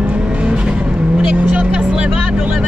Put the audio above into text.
Bude kuželka zleva do levé.